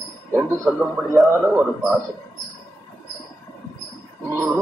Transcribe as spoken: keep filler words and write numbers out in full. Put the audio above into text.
என்று சொல்லும்படியான ஒரு பாசுரம்.